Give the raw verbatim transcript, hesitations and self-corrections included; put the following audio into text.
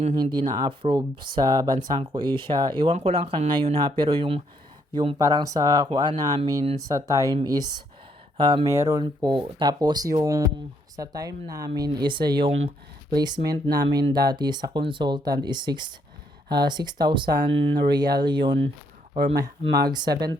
Hindi na approve sa bansang Croatia. Iwan ko lang kan ngayon ha, pero yung yung parang sa kuan namin sa time is uh, meron po. Tapos yung sa time namin is uh, yung placement namin dati sa consultant is six uh, six thousand riyal yun or mag seven.